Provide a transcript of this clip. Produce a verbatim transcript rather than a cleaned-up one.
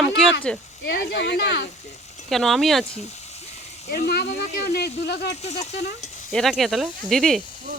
কি হচ্ছে? কেন আমি আছি। এর মা বাবা কেউ নেই, দুলো ঘাটতে দেখছো না? এরা কে তাহলে? দিদি?